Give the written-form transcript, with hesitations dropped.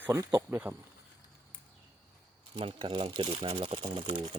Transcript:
ฝนตกด้วยครับ มันกำลังจะดูดน้ำเราก็ต้องมาดูกัน